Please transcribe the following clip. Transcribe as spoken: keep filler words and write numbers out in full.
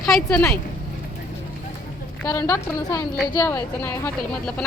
खायचं नाही, कारण डॉक्टरनं सांगितलं जेवायचं नाही हॉटेलमधलं पण.